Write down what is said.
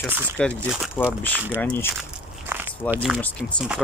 Сейчас искать, где это кладбище граничит с Владимирским центральным.